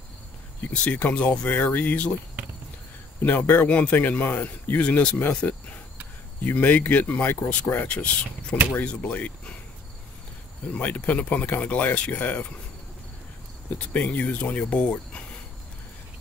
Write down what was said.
You can see it comes off very easily. Now bear one thing in mind, using this method, you may get micro scratches from the razor blade. It might depend upon the kind of glass you have that's being used on your board.